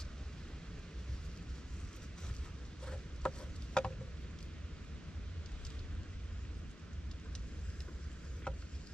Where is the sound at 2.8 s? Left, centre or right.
Left.